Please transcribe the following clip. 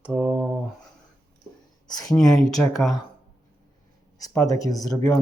To schnie i czeka. Spadek jest zrobiony.